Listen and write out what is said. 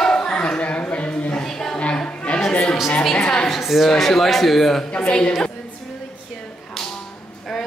Mình nè, để nó đi. She's being tough. She's Yeah, she likes you, yeah. It's really cute how. Or